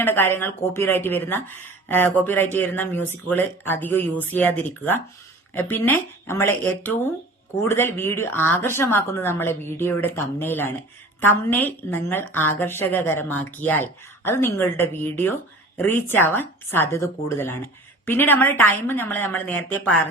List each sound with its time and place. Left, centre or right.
0.0 s a woman's voice: centre